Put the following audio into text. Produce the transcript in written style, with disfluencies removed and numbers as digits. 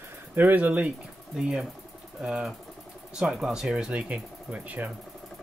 There is a leak. The sight glass here is leaking, which